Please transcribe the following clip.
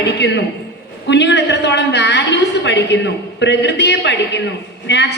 പഠിക്കുന്നു, കുഞ്ഞുങ്ങൾ എത്രത്തോളം വാല്യൂസ് പഠിക്കുന്നു, പ്രകൃതിയെ പഠിക്കുന്നു.